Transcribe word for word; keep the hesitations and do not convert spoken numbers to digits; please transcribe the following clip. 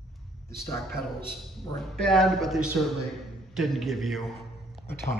The stock pedals weren't bad, but they certainly didn't give you a ton.